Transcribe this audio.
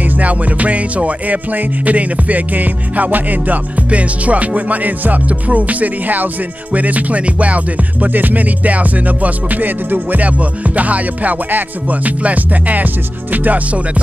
Now in the range or an airplane, it ain't a fair game. How I end up, Benz truck with my ends up to prove city housing where there's plenty wildin', but there's many thousand of us prepared to do whatever the higher power asks of us. Flesh to ashes to dust so that the